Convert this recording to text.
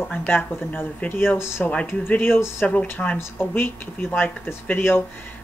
I'm back with another video. So I do videos several times a week. If you like this video,